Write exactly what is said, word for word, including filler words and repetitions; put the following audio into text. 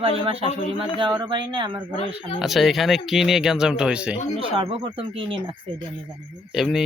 বাড়ি আমার শাশুড়ি মার যাওয়ারও বাড়ি না, আমার ঘরের সামনে। আচ্ছা, এখানে কি নিয়ে গ্যাঞ্জামটা হয়েছে? মানে সর্বপ্রথম কি নিয়ে নাকছে এটা আমি জানি না। এমনি।